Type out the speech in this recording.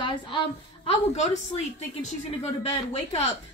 Guys, I will go to sleep thinking she's gonna go to bed, wake up.